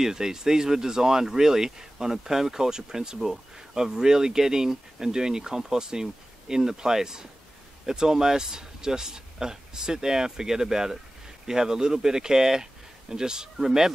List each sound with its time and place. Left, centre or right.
0.0 s speech: centre